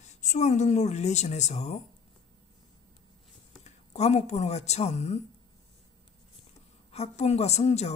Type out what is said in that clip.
수강 등록 relation에서 과목 번호가 1000, 학번과 성적.